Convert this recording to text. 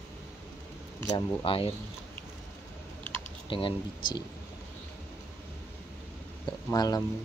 Jambu air dengan biji. Untuk malam.